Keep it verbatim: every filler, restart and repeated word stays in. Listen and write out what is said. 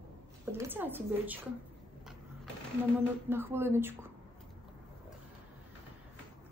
Подивіться на ці бірочки. На, мину... на хвилиночку.